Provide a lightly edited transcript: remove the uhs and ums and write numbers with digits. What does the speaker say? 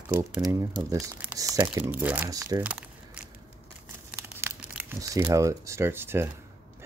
Opening of this second blaster. We'll see how it starts to